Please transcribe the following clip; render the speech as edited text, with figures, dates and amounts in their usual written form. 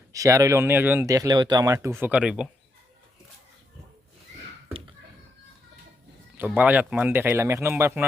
Share হইলে অন্য একজন দেখলে হয়তো আমার একটু উপকার হইব। তো বালা জাতমান দেখাইলাম। 1 নম্বর আপনার।